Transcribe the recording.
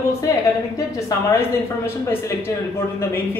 বলছে একাডেমিকদের যে summarize the information by selecting and reporting the main.